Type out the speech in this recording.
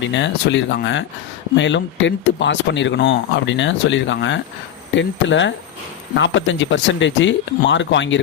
அப்படின்னு சொல்லியிருக்காங்க. மேலும் 10th pass பண்ணியிருக்கணும் அப்படின்னு சொல்லியிருக்காங்க. 10த்தில் 45% மார்க் வாங்கியிருக்கணும்.